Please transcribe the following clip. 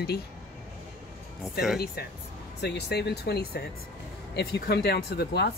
Okay. 70 cents. So you're saving 20 cents. If you come down to the gloss